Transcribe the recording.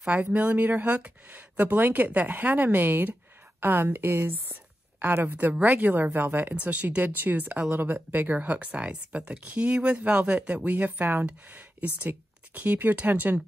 5 millimeter hook. The blanket that Hannah made is out of the regular velvet, and so she did choose a little bit bigger hook size. But the key with velvet that we have found is to keep your tension.